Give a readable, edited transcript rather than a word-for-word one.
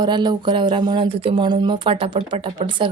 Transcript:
आवरा लवकर आवरा म्हणत होते, म्हणून मग पटापट पटापट.